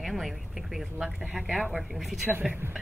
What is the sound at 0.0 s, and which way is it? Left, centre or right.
Speech, centre.